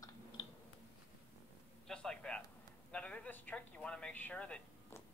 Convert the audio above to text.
Just like that. Now to do this trick, you want to make sure that